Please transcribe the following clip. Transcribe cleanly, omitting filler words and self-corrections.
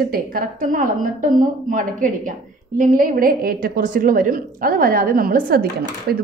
Correct ഒന്ന് അളന്നിട്ടൊന്ന് മടക്കി അടിക്കാം, ഇല്ലെങ്കിൽ ഇവിടെ ഏറ്റക്കുറച്ചിലുകൾ വരും. അത് വരാതെ നമ്മൾ ശ്രദ്ധിക്കണം. അപ്പോൾ.